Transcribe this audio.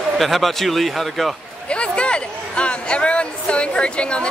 And how about you, Lee? How'd it go? It was good. Everyone's so encouraging on the